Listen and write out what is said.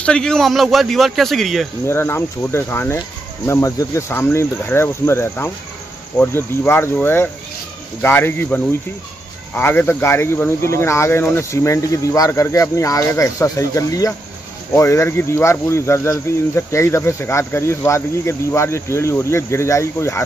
तरीके का मामला हुआ है, दीवार कैसे गिरी है? मेरा नाम छोटे खान है, मैं मस्जिद के सामने ही घर है उसमें रहता हूँ। और जो दीवार जो है गारे की बनी हुई थी, आगे तक गारे की बनी हुई थी, लेकिन आगे इन्होंने सीमेंट की दीवार करके अपनी आगे का हिस्सा सही कर लिया और इधर की दीवार पूरी जर्जर थी। इनसे कई दफ़े शिकायत करी इस बात की कि दीवार ये टेढ़ी हो रही है, गिर जाएगी, कोई।